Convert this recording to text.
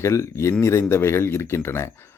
எண்ணிறைந்தவைகள் இருக்கின்றன.